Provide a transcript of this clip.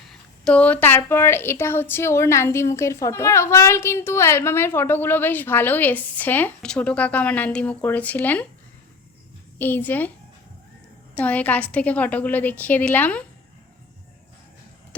তো তারপর এটা হচ্ছে ওর নান্দিমুখের ফটো। আমার ওভারঅল কিন্তু অ্যালবামের ফটোগুলো বেশ ভালোই এসছে। ছোটো কাকা আমার নান্দিমুখ করেছিলেন। এই যে তোমাদের কাছ থেকে ফটোগুলো দেখিয়ে দিলাম।